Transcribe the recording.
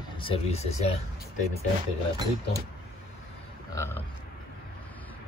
El servicio sea técnicamente gratuito.